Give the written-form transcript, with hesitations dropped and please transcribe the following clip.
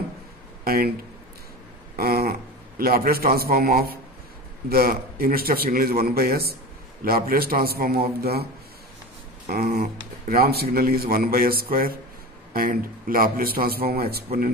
And Laplace transform of the unit step signal is 1 by s. Laplace transform of the ramp signal is 1 by s square, and Laplace transform of exponential.